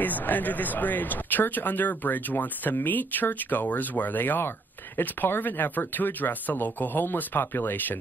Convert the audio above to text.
Is under this bridge. Church Under a Bridge wants to meet churchgoers where they are. It's part of an effort to address the local homeless population.